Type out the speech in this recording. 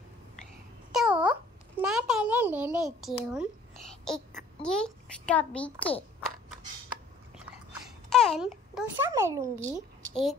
तो मैं पहले ले लेती हूँ एक ये strawberry cake and दूसरा मैं लूँगी एक।